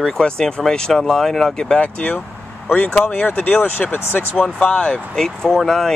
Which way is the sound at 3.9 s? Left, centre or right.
Left.